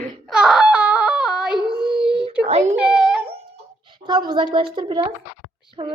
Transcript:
Ay, çok Ay. Tam uzaklaştır biraz.